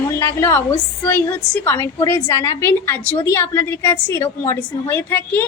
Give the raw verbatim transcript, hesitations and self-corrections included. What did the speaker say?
কেমন লাগলো অবশ্যই হচ্ছে কমেন্ট করে জানাবেন। আর যদি আপনাদের কাছে এরকম অডিশন হয়ে থাকে।